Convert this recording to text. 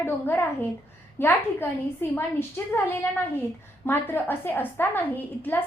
डोंगर आहेत. या ठिकाणी सीमा निश्चित झालेल्या नाहीत. मात्र असे असतानाही इथला.